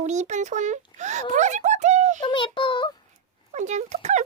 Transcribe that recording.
우리 이쁜 손 부러질 것 같아. 너무 예뻐. 완전 톡하면.